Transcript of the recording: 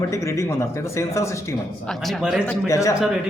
Automatic reading होणार. त्याचं sensor system आहे. आणि बरेच मीटरचं रेडिंग.